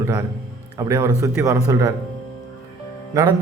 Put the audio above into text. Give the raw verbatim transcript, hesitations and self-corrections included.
சொல்கிறார். அப்படியே அவரை சுற்றி வர சொல்கிறார். நடந்து.